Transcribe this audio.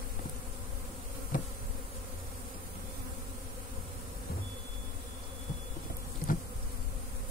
(no speech)